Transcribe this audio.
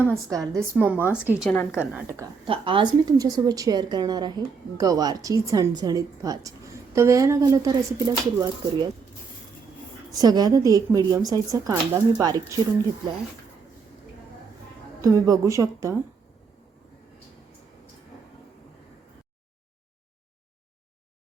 नमस्कार, this Mamma's Kitchen and Karnataka. तर आज मी तुमच्यासोबत शेअर करणार आहे गवारची झणझणीत भाजी. तर वेळ न घालवता रेसिपीला सुरुवात करूया. सगळ्यात आधी एक मीडियम साईजचा कांदा मी बारीक चिरून घेतला आहे, तुम्ही बघू शकता.